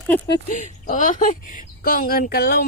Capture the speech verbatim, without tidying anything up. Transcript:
โอ้ยกล้องเอินกันล่ม.